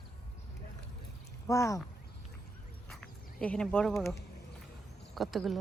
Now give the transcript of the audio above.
Wow, এখানে বড় বড় কতগুলো।